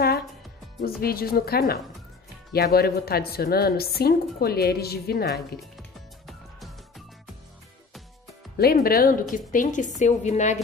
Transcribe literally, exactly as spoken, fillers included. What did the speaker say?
Os vídeos no canal. E agora eu vou estar adicionando cinco colheres de vinagre. Lembrando que tem que ser o vinagre